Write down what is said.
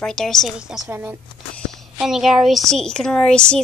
Right there, see, that's what I meant. And you can already see.